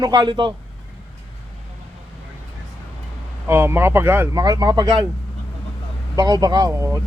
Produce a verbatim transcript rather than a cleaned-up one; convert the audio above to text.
Anong kali to? Oh, Makapagal. Maka, Makapagal. Bakaw-bakaw. Oh.